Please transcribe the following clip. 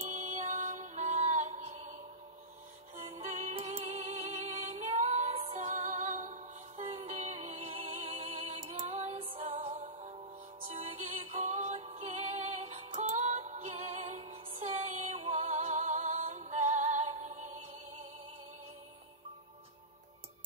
기억만이 흔들리면서 흔들리면서 줄기 곧게 곧게 세워나니.